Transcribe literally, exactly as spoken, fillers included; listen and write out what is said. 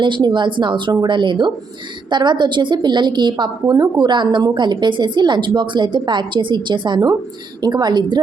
ఇవ్వాల్సిన అవసరం కూడా లేదు. తర్వాత వచ్చేసి పిల్లలకి పప్పును కూర అన్నము కలిపేసేసి లంచ్ బాక్స్లో అయితే ప్యాక్ చేసి ఇచ్చేసాను. ఇంకా వాళ్ళిద్దరూ.